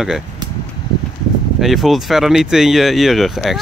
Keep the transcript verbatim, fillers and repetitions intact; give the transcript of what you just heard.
Oké. En je voelt het verder niet in je, in je rug extra?